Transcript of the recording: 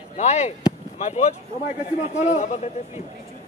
Nae, mai poți? Nu mai găsim acolo? Da, bă, te flip.